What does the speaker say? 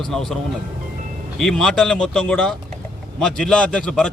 అవసరం ఉన్నది. ఈ మాటల్ని మొత్తం కూడా మా జిల్లా అధ్యక్షులు భరత్.